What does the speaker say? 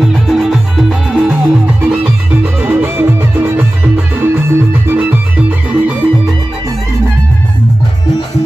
(no speech)